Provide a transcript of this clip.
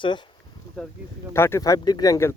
35 degree angle.